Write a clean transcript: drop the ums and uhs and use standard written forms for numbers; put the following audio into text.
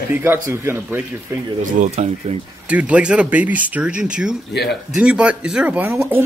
Peacocks are going to break your finger, those little tiny things. Dude, Blake, is that a baby sturgeon too? Yeah. Didn't you buy, is there a albino one? Oh.